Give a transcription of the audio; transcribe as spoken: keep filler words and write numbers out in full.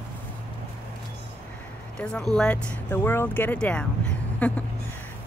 Doesn't let the world get it down.